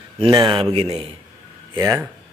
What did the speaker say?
Nah, begini ya.